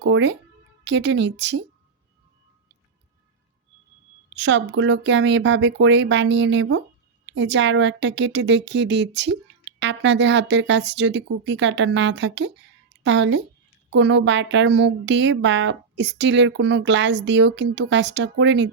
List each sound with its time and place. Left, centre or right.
0.0 s a woman's voice: right
4.4 s a woman's voice: right